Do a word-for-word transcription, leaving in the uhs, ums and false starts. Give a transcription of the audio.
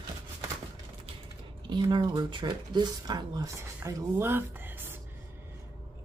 And our road trip. This, I love this. I love this.